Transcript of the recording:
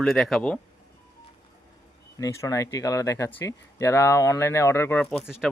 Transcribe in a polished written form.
খুলে দেখাবো। Next one আরেকটি কালার দেখাচ্ছি। যারা অনলাইনে অর্ডার করার প্রসেসটা।